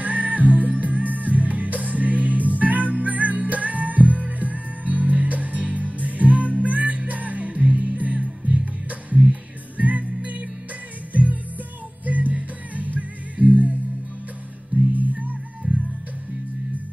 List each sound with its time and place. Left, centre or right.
0.0 s music: right
12.1 s music: right
15.0 s music: right